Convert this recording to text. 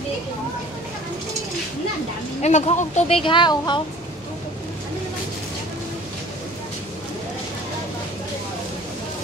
Ay, maghakog tubig ha, uhaw.